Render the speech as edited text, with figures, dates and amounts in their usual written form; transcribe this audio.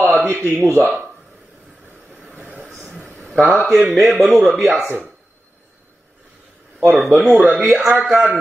मुज़र। कहा कि मैं बनु रबिया से हूं और बनु रबिया का।